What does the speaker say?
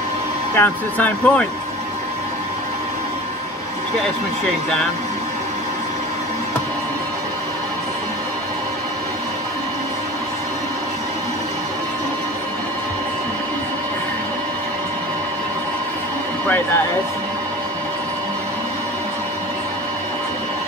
Down to the same point. Let's get this machine down. Break that edge.